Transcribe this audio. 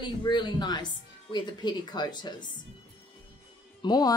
Really nice where the petticoat is. More.